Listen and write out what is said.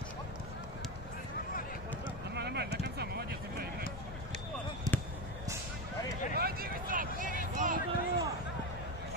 Нормально, нормально, до конца, молодец, играй, играй.